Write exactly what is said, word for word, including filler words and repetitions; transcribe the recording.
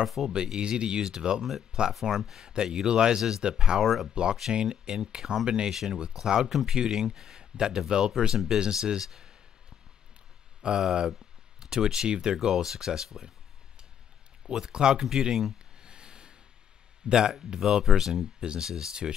Powerful but easy to use development platform that utilizes the power of blockchain in combination with cloud computing that developers and businesses uh, to achieve their goals successfully. With cloud computing that developers and businesses to